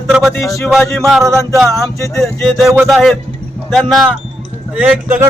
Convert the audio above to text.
छत्रपती शिवाजी महाराजांचा आमचे जे दैवत आहेत त्यांना एक दगड.